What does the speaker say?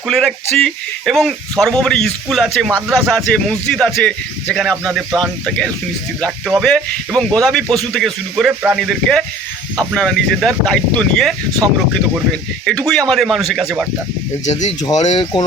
খুলে রাখছি এবং সর্বোপরি স্কুল আছে, মাদ্রাসা আছে, মসজিদ আছে, যেখানে আপনাদের প্রাণটাকে সুনিশ্চিত রাখতে হবে এবং গবাদি পশু থেকে শুরু করে প্রাণীদেরকে আপনারা নিজেদের দায়িত্ব নিয়ে সংরক্ষিত করবেন। এটুকুই আমাদের মানুষের কাছে বার্তা। যদি ঝড়ে কোনো।